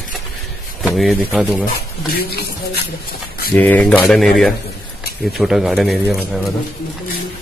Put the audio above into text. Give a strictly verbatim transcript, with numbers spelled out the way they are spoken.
तो ये दिखा दूँ मैं, ये गार्डन एरिया, ये छोटा गार्डन एरिया बनाया हुआ था।